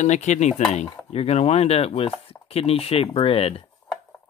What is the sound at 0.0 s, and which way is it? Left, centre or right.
Chopping, left.